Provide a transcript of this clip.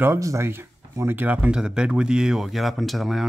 Dogs, they want to get up into the bed with you or get up into the lounge.